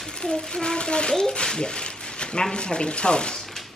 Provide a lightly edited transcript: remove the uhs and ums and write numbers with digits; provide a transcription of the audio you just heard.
Yep. Mummy's having togs.